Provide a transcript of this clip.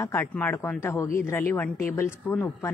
Cut ಮಾಡ್ಕೊತ ಹೋಗಿ. ಇದರಲ್ಲಿ 1 ಟೇಬಲ್ ಸ್ಪೂನ್ ಉಪ್ಪನ್ನು.